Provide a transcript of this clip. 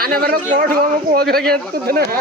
ನಾನೇ ಬರೋ ಕೋರ್ಟ್ ಹೋಗ್ಬೇಕು, ಹೋಗಿ ಅಂತ.